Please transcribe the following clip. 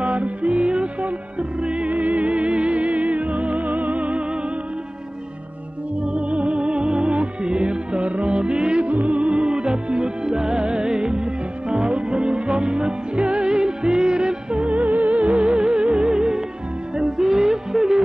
Haar ziel kon strelen. O, het eerste rendezvous, dat moet zijn, als een zonneschijn, teer en fijn. En eerste.